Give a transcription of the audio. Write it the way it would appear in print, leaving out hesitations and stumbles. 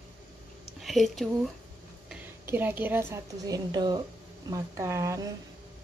Hecu kira-kira 1 sendok makan.